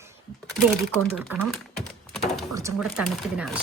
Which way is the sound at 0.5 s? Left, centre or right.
Centre.